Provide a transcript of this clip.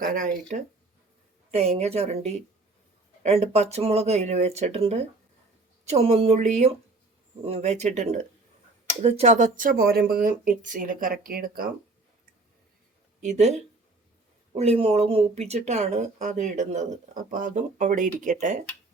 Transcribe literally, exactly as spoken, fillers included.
ായിട്ട് തേങ്ങ ചുരണ്ടി രണ്ട് പച്ചമുളക് അതിൽ വെച്ചിട്ടുണ്ട്. ചുമന്നുള്ളിയും വെച്ചിട്ടുണ്ട്. ഇത് ചതച്ച പോലെ മിക്സിയിൽ കറക്കിയെടുക്കാം. ഇത് ഉള്ളിമുളക് മൂപ്പിച്ചിട്ടാണ് അത് ഇടുന്നത്. അപ്പോൾ അതും അവിടെ ഇരിക്കട്ടെ.